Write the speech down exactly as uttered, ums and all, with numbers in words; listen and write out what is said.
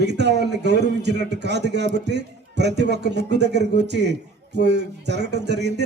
మిగతా వాళ్ళని గౌరవించినట్టు కాదు కాబట్టి ప్రతి ఒక్క ముగ్గు దగ్గరికి వచ్చి జరగటం జరిగింది.